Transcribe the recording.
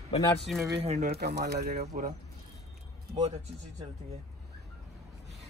बनारसी में भी हैंडवर्क का माल आ जाएगा पूरा, बहुत अच्छी चीज चलती है।